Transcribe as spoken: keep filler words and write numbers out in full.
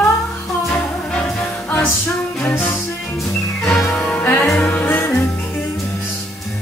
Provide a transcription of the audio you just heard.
Heart, a song to sing, and then a kiss.